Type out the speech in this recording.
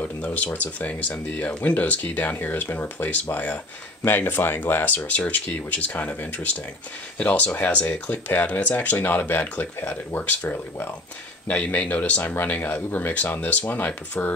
And those sorts of things, and the Windows key down here has been replaced by a magnifying glass or a search key, which is kind of interesting. It also has a click pad, and it's actually not a bad click pad. It works fairly well. Now you may notice I'm running Ubermix on this one. I prefer